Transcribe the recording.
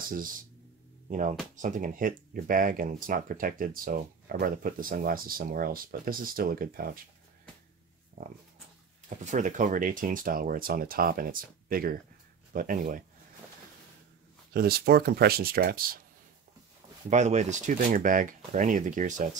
You know, something can hit your bag and it's not protected, so I'd rather put the sunglasses somewhere else, but this is still a good pouch. I prefer the Covert 18 style where it's on the top and it's bigger, but anyway. So there's four compression straps. And by the way, this Toothbanger bag, or any of the gear sets,